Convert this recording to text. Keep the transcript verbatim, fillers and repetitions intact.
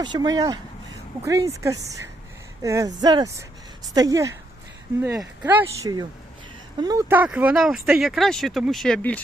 Що моя українська с- е, зараз стає не кращою. Ну так, вона стає кращою, тому що я більше.